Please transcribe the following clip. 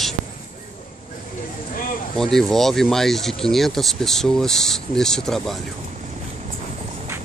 Onde envolve mais de 500 pessoas nesse trabalho.